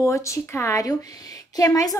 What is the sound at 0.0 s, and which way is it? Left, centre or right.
Speech, left.